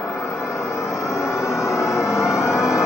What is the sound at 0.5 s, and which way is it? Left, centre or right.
Vehicle, left.